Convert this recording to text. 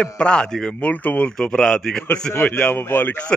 È pratico, è molto molto pratico, se vogliamo, Polix.